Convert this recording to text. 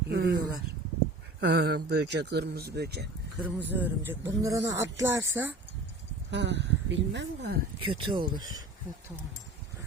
Yürüyorlar. Ha, böcek, kırmızı böcek. Kırmızı örümcek. Bunlar ona atlarsa Ha, bilmem var. kötü olur. Kötü.